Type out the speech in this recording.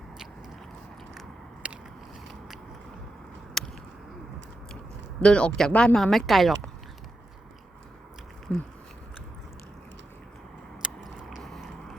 เดินออกจากบ้านมาไม่ไกลหรอก